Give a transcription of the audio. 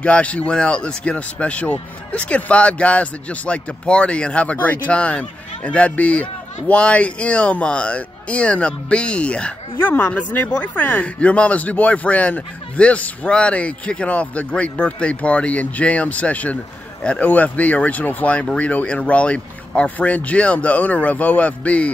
Gosh, he went out. Let's get a special. Let's get five guys that just like to party and have a great time. And that'd be YMNB. Your mama's new boyfriend. Your mama's new boyfriend. This Friday, kicking off the great birthday party and jam session at OFB, Original Flying Burrito in Raleigh. Our friend Jim, the owner of OFB.